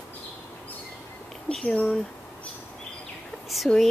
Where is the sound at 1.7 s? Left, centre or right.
Centre.